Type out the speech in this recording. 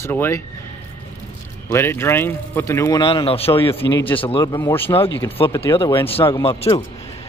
It away, let it drain, put the new one on, and I'll show you if you need just a little bit more snug, you can flip it the other way and snug them up too.